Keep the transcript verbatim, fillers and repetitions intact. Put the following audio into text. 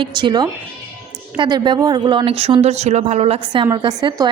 ছিল, তাদের ব্যবহারগুলো অনেক সুন্দর ছিল, ভালো লাগছে আমার কাছে। তো।